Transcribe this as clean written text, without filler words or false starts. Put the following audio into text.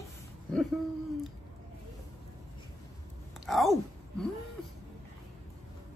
Au.